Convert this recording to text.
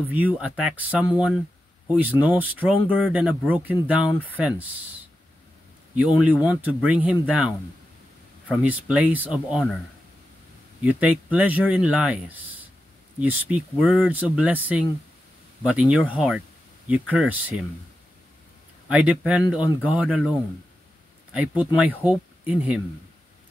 Of you attack someone who is no stronger than a broken down fence? You only want to bring him down from his place of honor. You take pleasure in lies. You speak words of blessing, but in your heart you curse him. I depend on God alone. I put my hope in Him.